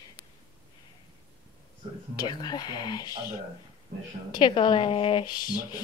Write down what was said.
So it's money from Ticklish. Other national Ticklish.